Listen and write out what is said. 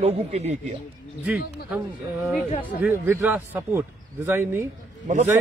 लोगों के लिए किया? जी, हम विड्रा सपोर्ट, design नहीं। मतलब।